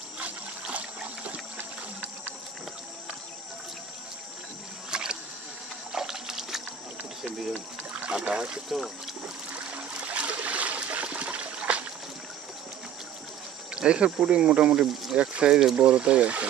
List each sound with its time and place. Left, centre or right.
0.2 s water: right
4.9 s a sound: centre
7.9 s boat: right
8.2 s speech: right
8.6 s speech: centre
9.7 s trickle: right
13.7 s speech: right